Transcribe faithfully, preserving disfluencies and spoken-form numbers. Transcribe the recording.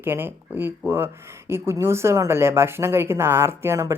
ഈ ഈ കുഞ്ഞൂസുകളുണ്ടല്ലേ, ഭക്ഷണം കഴിക്കുന്ന ആർത്തി കാണുമ്പോൾ.